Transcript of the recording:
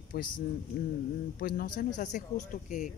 Pues no se nos hace justo que.